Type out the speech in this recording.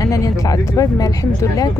انني نطلع الطبيب، mais الحمد لله.